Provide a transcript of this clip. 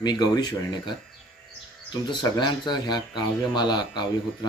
मी गौरीश वेर्णेकर तुमचं सगळ्यांचं ह्या काव्यमाला काव्यहोत्रा.